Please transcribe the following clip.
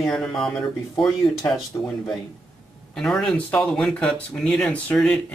The anemometer before you attach the Windvane. In order to install the wind cups, we need to insert it